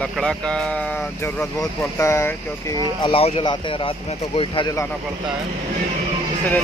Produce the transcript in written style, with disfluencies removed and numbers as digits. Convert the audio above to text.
लकड़ा का ज़रूरत बहुत पड़ता है क्योंकि अलाव जलाते हैं रात में तो गोईठा जलाना पड़ता है, इसलिए।